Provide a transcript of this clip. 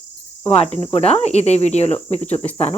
వాటిని కూడా ఇదే వీడియోలో మీకు చూపిస్తాను.